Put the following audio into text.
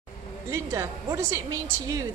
Linda, what does it mean to you